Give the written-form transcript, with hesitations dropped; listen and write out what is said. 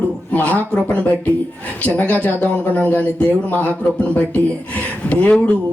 మహాకృపను బట్టి చిన్నగా చేద్దాం అనుకున్నాను, కానీ దేవుడు మహాకృపను బట్టి దేవుడు.